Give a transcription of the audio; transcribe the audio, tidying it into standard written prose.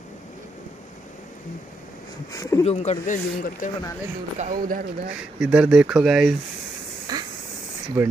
Zoom करके बना ले, दूर का उधर उधर। इधर देखो गाइस।